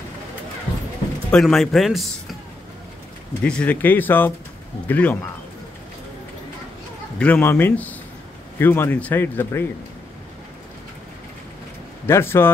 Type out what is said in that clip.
Well, my friends, this is a case of glioma. Glioma means tumor inside the brain. That's why.